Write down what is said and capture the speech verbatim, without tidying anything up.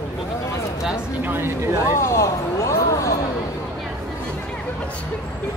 Un poquito más atrás y no era.